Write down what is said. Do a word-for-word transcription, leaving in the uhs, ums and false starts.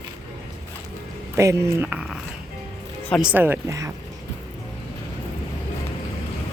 เป็น คอนเสิร์ตนะครับ